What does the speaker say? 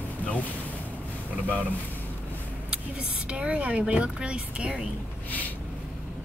Nope. What about him? He was staring at me, but he looked really scary.